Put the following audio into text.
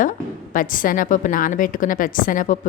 పచ్చిశనగపప్పు నానబెట్టుకున్న పచ్చిశనగపప్పు.